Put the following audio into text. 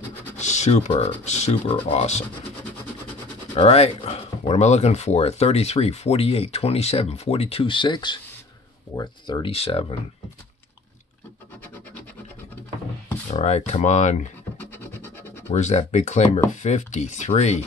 Super, super awesome. All right, what am I looking for? 33, 48, 27, 42, 6, or 37. All right, come on. Where's that big claimer? 53.